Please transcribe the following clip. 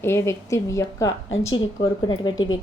ఏ వ్యక్తి మీ యొక్క మంచిని కోరుకున్నటువంటి వ్యక్తి.